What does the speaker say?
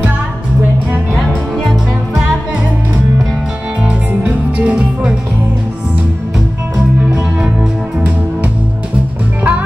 Thought went happened yet and flapping as he moved in for a kiss.